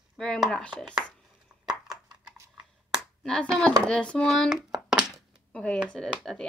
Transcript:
Very obnoxious. Not so much this one. Okay, yes it is at the